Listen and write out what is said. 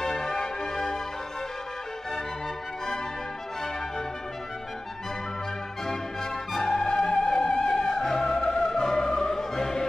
(no speech)